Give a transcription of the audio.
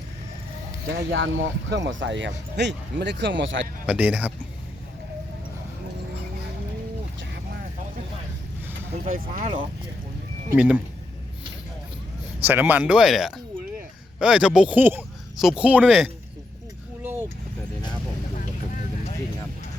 จักรยานมอเครื่องมอไซค์ครับ เฮ้ยไม่ได้เครื่องมอไซค์ สวัสดีนะครับ โอ้จ้าบมากมันไฟฟ้าเหรอ มีน้ำใส่น้ำมันด้วยเนี่ย คู่เนี่ย เอ้ยเทอร์โบคู่ สูบคู่นั่นนี่ คู่โลกสวัสดีนะครับผมอยู่กับผมเอกซิ่งครับ